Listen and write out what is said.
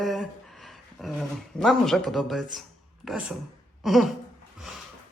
Нам вже подобається. Весело.